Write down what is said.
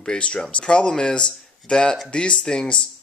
Bass drums. The problem is that these things